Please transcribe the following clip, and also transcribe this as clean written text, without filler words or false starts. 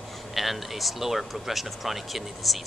and a slower progression of chronic kidney disease.